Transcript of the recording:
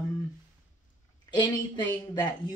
Anything that you